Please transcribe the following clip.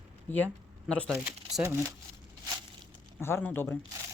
Є, наростають. Все в них гарно, добре.